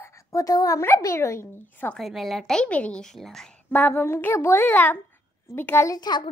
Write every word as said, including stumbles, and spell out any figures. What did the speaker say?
কোথাও আমরা বেরোইনি, সকালবেলাটাই বেরিয়েছিলাম। বাবা মাকে বললাম বিকালে ঠাকুর।